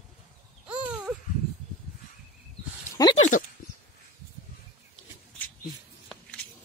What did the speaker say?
వెనక్కి పెడతావు.